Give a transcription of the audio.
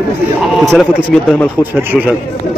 3300 درهم الخوت في هاد الجوج هادو.